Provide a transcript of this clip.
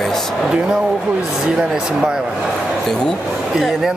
Do you know who is Yelena Isinbayeva? The who? Yelena.